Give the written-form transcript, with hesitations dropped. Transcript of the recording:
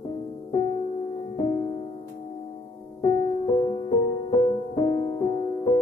(no speech)